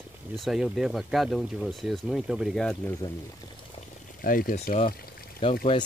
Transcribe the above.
Isso aí eu devo a cada um de vocês. Muito obrigado, meus amigos. Aí, pessoal. Então, com essa